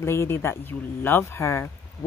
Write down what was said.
Lady that you love her.